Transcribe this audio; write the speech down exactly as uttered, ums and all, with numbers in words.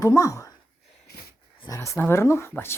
Бумагу. Зараз наверну, бач.